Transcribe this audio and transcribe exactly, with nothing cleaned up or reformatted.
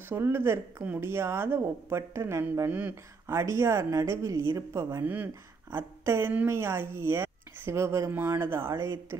சொல்லுதற்கு முடியாத ஒப்பற்ற நண்பன், அடியார் நடுவில் இருப்பவன், அத்தன்மையாகிய சிவபெருமானது ஆலயத்தில்.